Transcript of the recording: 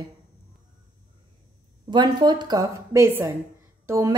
1/4 cup बेसन। तो